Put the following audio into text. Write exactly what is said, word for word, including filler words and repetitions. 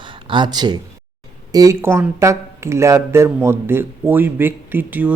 আছে। এই কন্ট্রাক্ট কিলারদের মধ্যে ওই ব্যক্তিটিও।